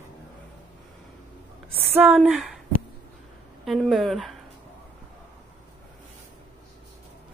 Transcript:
Sun and moon.